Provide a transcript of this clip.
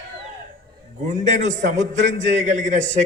గుండెను సముద్రం చేయగలిగిన శక్తి.